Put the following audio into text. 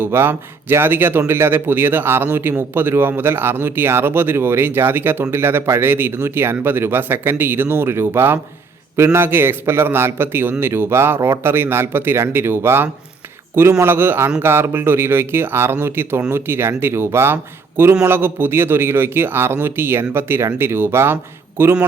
രൂപ. ജാതിക്ക തൊണ്ടില്ലാതെ പുതിയത് 630 രൂപ മുതൽ 660 രൂപ വരെയും ജാതിക്ക തൊണ്ടില്ലാതെ പഴയത് 250 രൂപ, സെക്കൻഡ് 200 രൂപ. പിണ്ണാക്ക് എക്സ്പെല്ലർ 41 രൂപ, റോട്ടറി 42 രൂപ. കുരുമുളക് അൺഗാർബിൾഡ് ഒരു കിലോയ്ക്ക് 692 രൂപ. കുരുമുളക് പുതിയത് ഒരു കിലോയ്ക്ക് 682 രൂപ. കുരുമുളക്.